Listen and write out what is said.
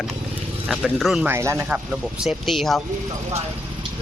นะเป็นรุ่นใหม่แล้วนะครับ ระบบ safety เขา